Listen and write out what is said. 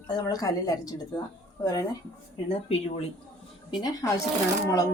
അത് നമ്മൾ കല്ലിൽ അരച്ചെടുത്തതാണ്. അതുപോലെ തന്നെ ഇടുന്ന പിഴുപുളി, പിന്നെ ആവശ്യത്തിനുള്ള മുളക്.